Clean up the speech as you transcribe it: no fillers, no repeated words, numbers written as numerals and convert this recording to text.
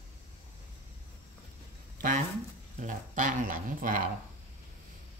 Tán là tan lẫn vào.